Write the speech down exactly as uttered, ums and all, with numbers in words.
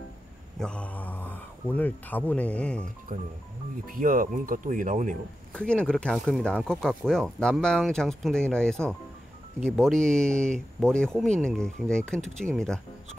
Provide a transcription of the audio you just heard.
야, 오늘 다 보네. 그러니까요. 어, 이게 비야 오니까 또 이게 나오네요. 크기는 그렇게 안 큽니다. 암컷 같고요. 남방 장수풍뎅이라 해서 이게 머리, 머리에 홈이 있는 게 굉장히 큰 특징입니다.